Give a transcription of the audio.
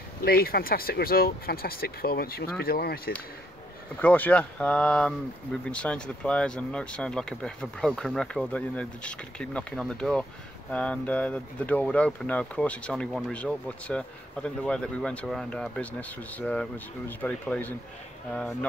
Lee, fantastic result, fantastic performance. You must be delighted. Of course, yeah. We've been saying to the players, and I know it sounds like a bit of a broken record, that they just could keep knocking on the door, and the door would open. Now, of course, it's only one result, but I think the way that we went around our business was very pleasing. Not